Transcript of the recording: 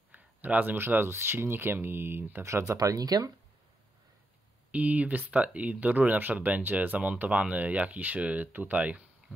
Razem już od razu z silnikiem i na przykład zapalnikiem. I do rury na przykład będzie zamontowany jakiś tutaj.